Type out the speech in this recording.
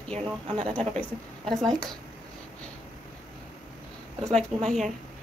hair. No, I'm not that type of person. I just like to do my hair.